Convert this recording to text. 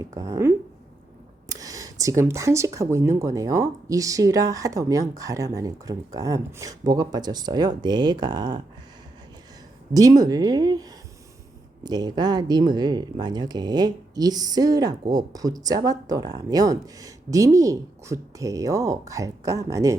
그러니까 지금 탄식하고 있는 거네요. 이시라 하더면 가라마는, 그러니까 뭐가 빠졌어요? 내가 님을 만약에 있으라고 붙잡았더라면 님이 구태여 갈까마는.